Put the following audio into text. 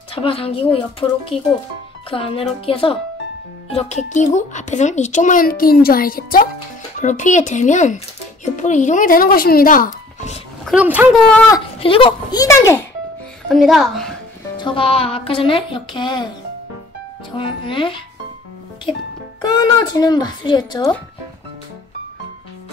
잡아당기고 옆으로 끼고 그 안으로 끼어서 이렇게 끼고 앞에서는 이쪽만 끼인 줄 알겠죠? 그리고 피게 되면 옆으로 이동이 되는 것입니다. 그럼 성공! 그리고 2단계 갑니다. 제가 아까 전에 이렇게 끊어지는 마술이었죠.